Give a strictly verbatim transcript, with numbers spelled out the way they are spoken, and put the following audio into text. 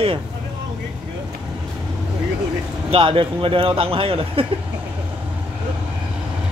กะเดี๋ยวคงจะเดินเอาตังค์มาให้ก่อนนะ